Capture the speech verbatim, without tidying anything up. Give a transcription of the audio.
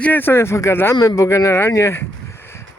Dzisiaj sobie pogadamy, bo generalnie